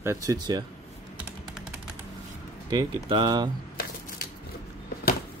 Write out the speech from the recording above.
Red switch ya. Oke, kita.